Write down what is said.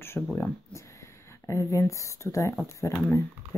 Potrzebują. Więc tutaj otwieramy.